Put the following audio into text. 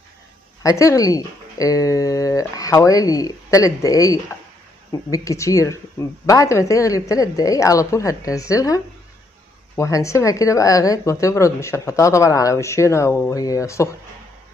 هتغلي حوالي 3 دقايق بالكتير. بعد ما تغلي ب3 دقايق على طول هتنزلها، وهنسيبها كده بقى لغاية ما تبرد، مش هنحطها طبعا على وشنا وهي سخنة.